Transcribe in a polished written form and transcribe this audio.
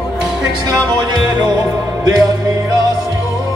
Exclamó lleno de admiración.